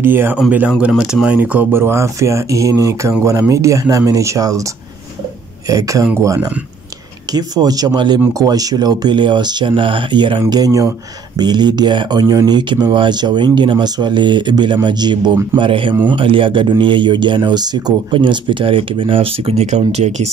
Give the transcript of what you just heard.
Media, ombi langu na matumaini kwa ubora wa afya. Hii ni Kangwana Media nami ni Charles Kangwana. Kifo cha mwalimu mkuu wa shule ya upili ya wasichana ya Rangenyo Bi Lydia Onyoni kimewaacha wengi na maswali bila majibu. Marehemu aliaga dunia hiyo jana usiku kwenye hospitali ya kibinafsi kwenye kaunti ya Kisii.